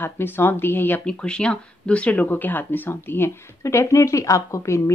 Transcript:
हाथ में सौंप दी है या अपनी खुशियाँ दूसरे लोगों के हाथ में सौंप दी हैं, तो डेफिनेटली आपको पेन।